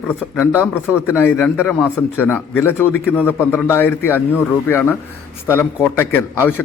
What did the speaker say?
രണ്ടാം പ്രസവത്തിനായി 2.5 മാസം ചെന. വില ചോദിക്കുന്നത് 12,500 രൂപയാണ്. സ്ഥലം കോട്ടയ്ക്കൽ. ആവശ്യ.